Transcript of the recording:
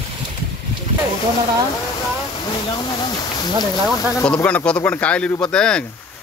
కుదపకుండా కుదపకుండా కాయలు ఇరిగిపోతే.